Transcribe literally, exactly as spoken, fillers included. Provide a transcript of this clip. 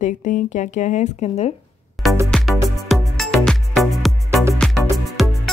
देखते हैं क्या क्या है इसके अंदर।